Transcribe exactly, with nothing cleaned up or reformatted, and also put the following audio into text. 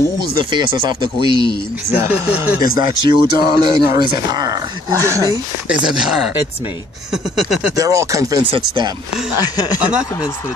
Who's the fiercest of the queens? Is that you, darling, or is it her? Is it me? Is it her? It's me. They're all convinced it's them. I'm not convinced that.